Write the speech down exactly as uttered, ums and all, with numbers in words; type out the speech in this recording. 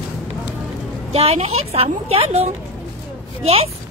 Trời, nó hét sợ muốn chết luôn. Yes.